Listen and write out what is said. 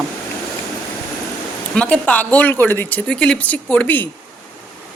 আমাকে পাগল করে দিচ্ছে। তুই কি লিপস্টিক পরবি?